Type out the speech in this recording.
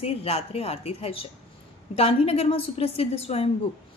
રાત્રે આરતી થાય છે. ગાંધીનગરમાં સુપ્રસિદ્ધ સ્વયંભૂ.